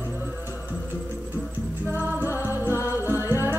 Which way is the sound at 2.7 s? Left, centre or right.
Left.